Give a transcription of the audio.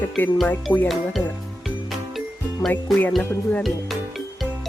จะเป็นไม้เกวียนก็เถอะ ไม้เกวียนนะเพื่อนๆเนี่ย